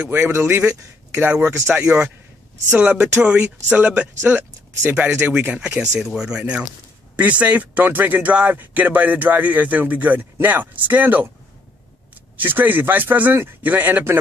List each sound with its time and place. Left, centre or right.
0.0 s speech: right
0.3 s speech: right
2.7 s speech: centre
5.8 s speech: centre
12.4 s speech: right